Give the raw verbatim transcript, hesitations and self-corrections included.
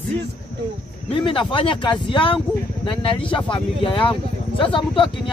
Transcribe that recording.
Mimi nafanya kazi yangu na ninalisha familia yangu. Sasa mtu akini.